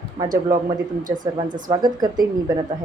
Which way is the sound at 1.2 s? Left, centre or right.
Centre.